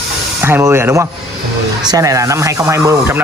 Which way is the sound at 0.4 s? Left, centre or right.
Centre.